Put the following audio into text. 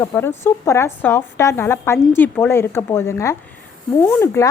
அப்புறம் சூப்பராக சாஃப்டாக நல்லா பஞ்சு போல் இருக்க போகுதுங்க. 3 கிளாஸ்.